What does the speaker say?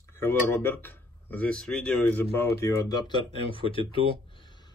Hello Robert, this video is about your adapter M42.